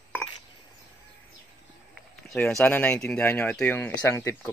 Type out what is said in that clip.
So yun, sana naintindihan nyo. Ito yung isang tip ko.